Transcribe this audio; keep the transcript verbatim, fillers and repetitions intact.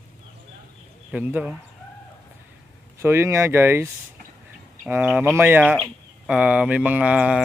Ganda oh. So yun nga guys, uh, mamaya uh, may mga